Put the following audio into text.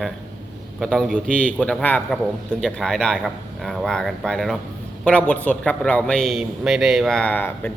ก็ต้องอยู่ที่คุณภาพครับผมถึงจะขายได้ครับว่ากันไปแล้วเนาะเพราะเราบดสดครับเราไม่ได้ว่าเป็น